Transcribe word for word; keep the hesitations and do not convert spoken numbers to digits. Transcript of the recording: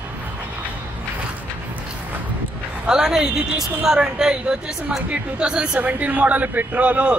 అలానే ఇది తీసుకున్నారంటే ఇది వచ్చేసి మనకి two thousand seventeen model petrol.